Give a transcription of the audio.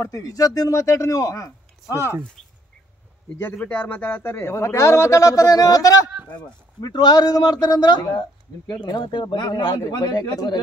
ಇಜ್ಜತ್ದಿಂದ ಮಾತಾಡ್ರಿ ನೀವು. ಇಜ್ಜತ್ ಬಿಟ್ಟು ಯಾರು ಮಾತಾಡತ್ತಾರ್ರಿ? ಮತ್ತೆ ಯಾರು ಮಾತಾಡತ್ತಾರ? ಏನ್ ಹೇಳ್ತಾರ? ಮೀಟ್ರ್ ಯಾರು ಇದು ಮಾಡ್ತಾರೆ ಅಂದ್ರ?